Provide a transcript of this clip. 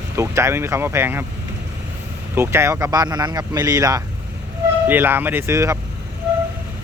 ถูกใจไม่มีคำว่าแพงครับ ถูกใจเอากลับบ้านเท่านั้นครับ ไม่ลีลา ลีลาไม่ได้ซื้อครับ